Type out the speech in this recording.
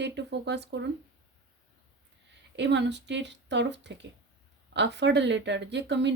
একটু ফোকাস করুন। এই মানুষটির তরফ থেকে অফার লেটার, যে।